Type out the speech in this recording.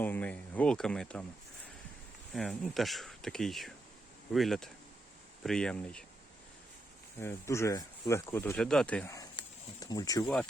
Новими голками там. Ну, теж такий вигляд приємний. Дуже легко доглядати, от, мульчувати.